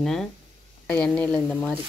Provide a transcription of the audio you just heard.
எண்ணெயில் இந்த மாதிரி.